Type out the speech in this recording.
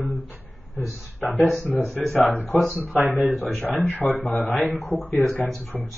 Und es ist am besten, das ist ja alles kostenfrei, meldet euch an, schaut mal rein, guckt, wie das Ganze funktioniert.